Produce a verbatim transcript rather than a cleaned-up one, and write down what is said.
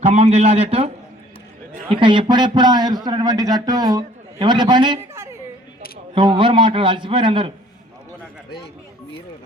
ఖమ్మం జిల్లా జట్టు. ఇక ఎప్పుడెప్పుడు ఎదురుస్తున్నటువంటి జట్టు ఎవరు చెప్పండి? ఎవరు మాట్లాడు, అలసిపోయారు అందరు.